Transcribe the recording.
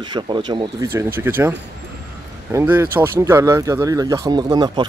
İş aparacağam orada, video ilə çəkəcəm. İndi çalışdım qədəri ilə yaxınlıqda nə park.